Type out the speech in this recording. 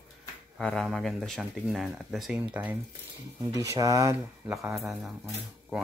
Para maganda siyang tignan. At the same time, hindi siya lakaran ng ano, kung